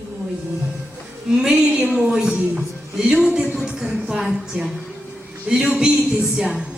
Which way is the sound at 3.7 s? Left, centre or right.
Centre.